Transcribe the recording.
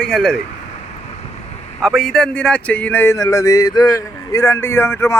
അല്ലത്. അപ്പോൾ ഇതെന്തിനാ ചെയ്യണത് എന്നുള്ളത്, ഇത് ഈ 2 കിലോമീറ്റർ.